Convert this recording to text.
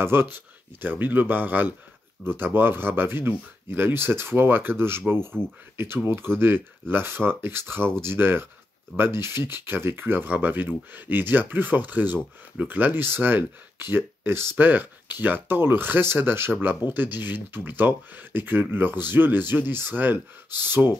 Avot, il termine le Maharal, notamment Avraham Avinu, il a eu cette foi au Akadosh Baruch Hu, et tout le monde connaît la fin extraordinaire, magnifique qu'a vécu Avraham Avinu. Et il dit à plus forte raison, le clan Israël qui espère, qui attend le Chesed Hashem, la bonté divine tout le temps, et que leurs yeux, les yeux d'Israël sont